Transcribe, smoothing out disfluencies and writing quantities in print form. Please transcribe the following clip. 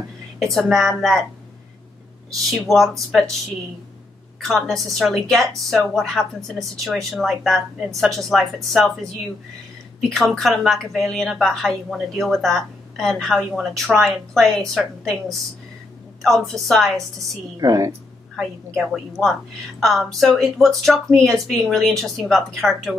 It's a man that she wants, but she can't necessarily get. So what happens in a situation like that, in such as life itself, is you become kind of Machiavellian about how you want to deal with that and how you want to try and play certain things on for size to see how you can get what you want. So what struck me as being really interesting about the character.